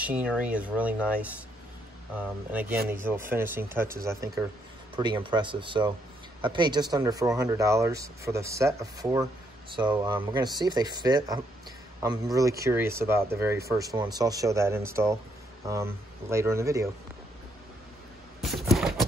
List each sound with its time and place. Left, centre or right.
0.0 s speech: centre
2.5 s speech: centre
18.4 s a sound: centre